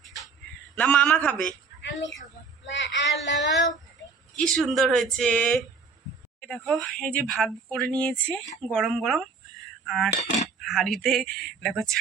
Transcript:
না মামা খাবে? আমি খাবো, মা আর মামাও খাবে। কি সুন্দর হয়েছে। দেখো, এই যে ভাত করে নিয়েছি গরম গরম, আর হাঁড়িতে দেখো।